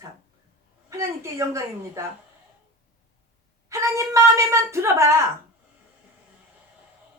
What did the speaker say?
하나님께 영광입니다. 하나님 마음에만 들어봐.